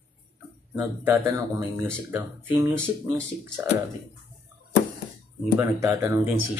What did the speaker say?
Nagtatanong kung may music daw. Free music, music sa Arabic. Yung iba nagtatanong din si